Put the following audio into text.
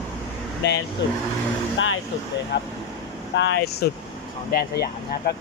แดนสุด ใต้สุดเลยครับ ใต้สุดของแดนสยามนะก็